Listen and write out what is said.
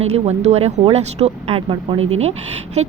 ಇಲ್ಲಿ 1.5 ಹೋಳಷ್ಟು ಆ್ಯಡ್ ಮಾಡ್ಕೊಂಡಿದ್ದೀನಿ.